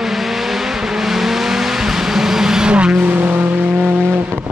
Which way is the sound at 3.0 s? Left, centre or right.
Right.